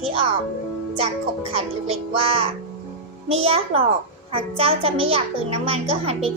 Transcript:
ที่ออกจากขบขันเล็กๆว่า ไม่ยากหรอก หากเจ้าจะไม่อยากเปลืองน้ำมันก็หันไป